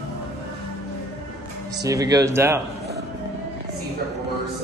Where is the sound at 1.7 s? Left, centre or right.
Centre.